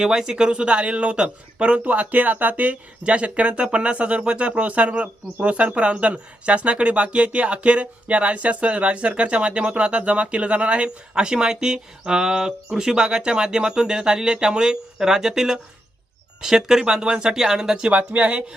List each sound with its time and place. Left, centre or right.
0.0 s speech: centre
1.8 s speech: right; by 17.8 s centre
17.8 s speech: right